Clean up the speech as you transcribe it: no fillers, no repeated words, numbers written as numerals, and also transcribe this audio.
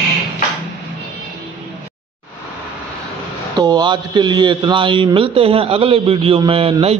तो आज के लिए इतना ही, मिलते हैं अगले वीडियो में नई।